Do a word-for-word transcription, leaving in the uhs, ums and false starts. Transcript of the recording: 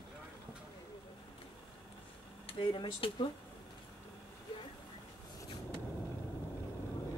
Wil je ermee stoppen?